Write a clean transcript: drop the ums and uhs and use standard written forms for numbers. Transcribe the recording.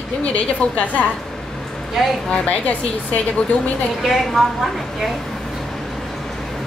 Giống như để cho focus hả? Rồi bẻ cho xe cho cô chú miếng đây. Chê ngon quá nè chê.